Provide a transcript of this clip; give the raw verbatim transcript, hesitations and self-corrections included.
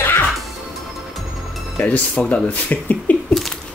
I just fucked up the thing.